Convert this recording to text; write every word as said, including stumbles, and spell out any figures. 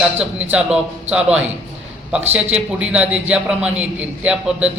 चाचपणी चालू चालू आहे. पक्षाचे पुढील आदेश ज्याप्रमाणे येतील त्या पद्धती.